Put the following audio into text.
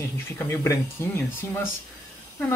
A gente fica meio branquinha assim, mas não é